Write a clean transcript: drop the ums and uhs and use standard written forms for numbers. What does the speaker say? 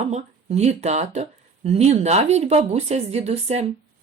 Ні тато, ні навіть бабуся з дідусем.